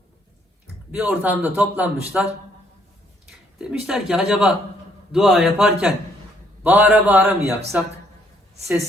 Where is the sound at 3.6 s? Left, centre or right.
Centre.